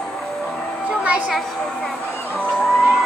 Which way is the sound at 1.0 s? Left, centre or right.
Right.